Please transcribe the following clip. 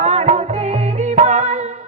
ভারতেরই বল।